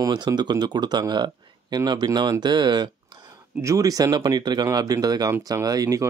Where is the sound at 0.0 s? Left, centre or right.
Right.